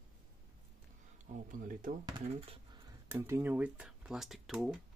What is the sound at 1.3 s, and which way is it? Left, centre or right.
Speech, right.